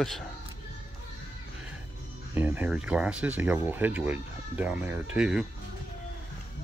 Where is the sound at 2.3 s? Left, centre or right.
Centre.